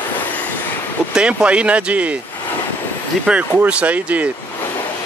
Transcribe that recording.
O tempo aí, né, de percurso aí de